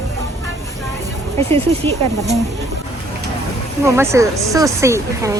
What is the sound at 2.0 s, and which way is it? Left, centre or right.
Speech, right.